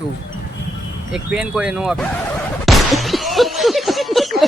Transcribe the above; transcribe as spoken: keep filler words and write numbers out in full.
એક પેન કોઈ નો આપે.